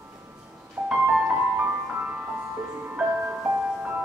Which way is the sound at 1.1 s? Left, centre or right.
Centre.